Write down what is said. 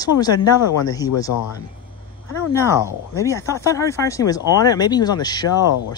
This one was another one that he was on. I don't know. Maybe I thought Harvey Fierstein was on it. Maybe he was on the show or